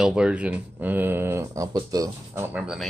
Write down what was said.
Version. I'll put the, I don't remember the name.